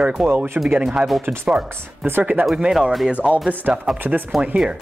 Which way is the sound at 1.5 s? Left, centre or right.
Centre.